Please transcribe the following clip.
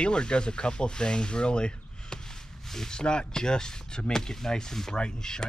Sealer does a couple things really. It's not just to make it nice and bright and shiny.